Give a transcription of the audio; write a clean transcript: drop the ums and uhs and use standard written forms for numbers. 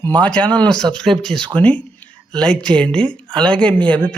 మా ఛానల్ను సబ్స్క్రైబ్ చేసుకుని లైక్ చేయండి. అలాగే మీ అభిప్రాయం.